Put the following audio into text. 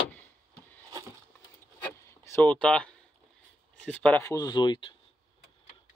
Soltar esses parafusos 8.